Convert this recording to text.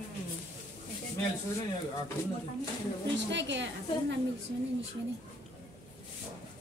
Fridge kai ke, apun na mil sini ni sini.